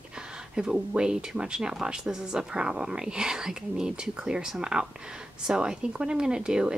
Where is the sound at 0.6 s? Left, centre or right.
Centre.